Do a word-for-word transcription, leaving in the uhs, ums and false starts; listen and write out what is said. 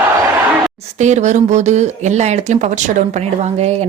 தேர் வரும்போது எல்லா இடத்துலையும் power shut down பண்ணிடுவாங்க.